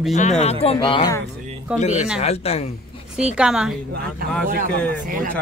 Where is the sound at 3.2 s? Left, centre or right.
Centre.